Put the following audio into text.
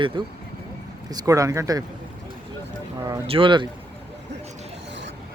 లేదు తీసుకోవడానికి, అంటే జ్యువెలరీ.